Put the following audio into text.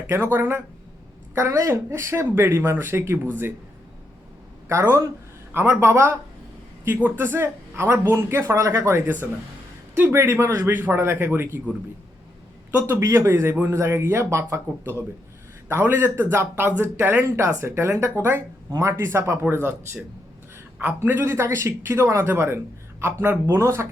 কেন করে না? কারণ সে বেড়ি মানুষ, সে কি বুঝে? কারণ আমার বাবা কি করতেছে, আমার বোনকে পড়ালেখা করাইতেছে না। তুই বেড়ি মানুষ, বেশি পড়ালেখা করে কি করবি? তোর তো বিয়ে হয়ে যাবে, অন্য জায়গায় গিয়া বাফা করতে হবে। তাহলে যে তার যে ট্যালেন্টটা আছে, ট্যালেন্টটা কোথায়? মাটি চাপা পড়ে যাচ্ছে। আপনি যদি তাকে শিক্ষিত বানাতে পারেন, আপনার বোনও চাকরি।